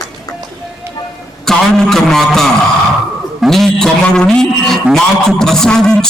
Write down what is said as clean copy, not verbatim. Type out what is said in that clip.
కానుక మాత, నీ కొమరుని మాకు ప్రసాదించు.